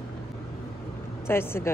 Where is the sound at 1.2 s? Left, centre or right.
Centre.